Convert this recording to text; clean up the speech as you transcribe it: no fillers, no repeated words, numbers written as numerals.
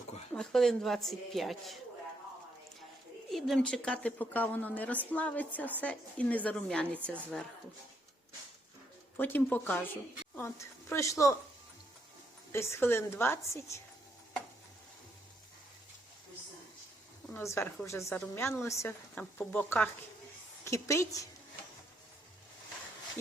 На хвилин 25. І будемо чекати, поки воно не розплавиться все і не зарум'яниться зверху. Потім покажу. От, пройшло десь хвилин 20. Воно зверху вже зарум'янилося, там по боках кипить.